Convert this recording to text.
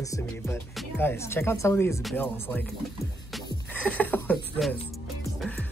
To me, but guys, check out some of these bills. Like, what's this?